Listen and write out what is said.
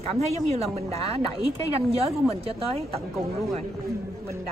Cảm thấy giống như là mình đã đẩy cái ranh giới của mình cho tới tận cùng luôn rồi. Mình.